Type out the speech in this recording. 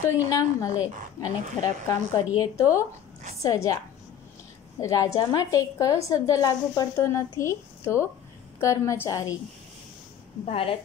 તો ઇનામ મળે અને ખરાબ કામ કરીએ તો સજા. રાજા માટે કયો શબ્દ લાગુ પડતો નથી? તો કર્મચારી. ભારત.